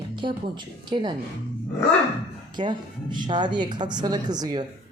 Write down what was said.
Gel Ponçik, gel anne. Gel. Şadiye kalksana kızıyor.